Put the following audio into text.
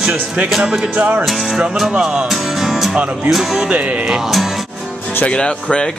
Just picking up a guitar and strumming along on a beautiful day. Check it out, Craig.